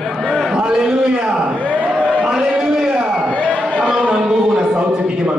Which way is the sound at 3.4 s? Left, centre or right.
Right.